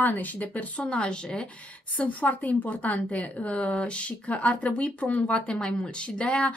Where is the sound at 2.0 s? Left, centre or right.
Left.